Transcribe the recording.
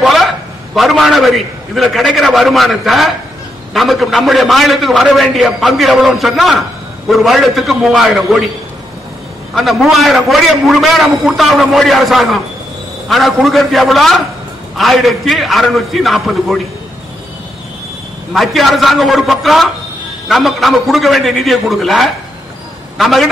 போல வருமான வரி, இதுல கிடைக்கிற வருமானத்தை நமக்கு நம்முடைய மாநிலத்துக்கு வர வேண்டிய பங்கு எவ்வளவுன்னு சொன்னா ஒரு வருடத்துக்கு 3000 கோடி. அந்த 3000 கோடியை முழுமையா நம்ம கொடுத்தாகணும் மோடி அரசாங்கம். ஆனா கொடுக்கறது எவ்வளவு? 1640 கோடி. மத்திய அரசாங்கம் ஒரு பக்கம் நம்ம கொடுக்க வேண்டிய நிதியை கொடுக்கல, நம்ம கிட்ட.